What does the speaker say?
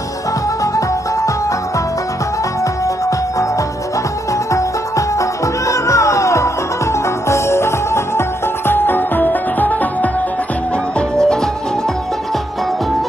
(no speech)